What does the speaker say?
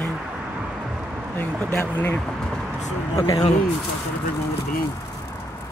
I can put that one there. Okay, hold on. So I try to bring one with a balloon.